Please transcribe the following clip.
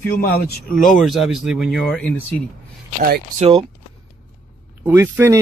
Fuel mileage lowers obviously when you're in the city. All right, so we finished.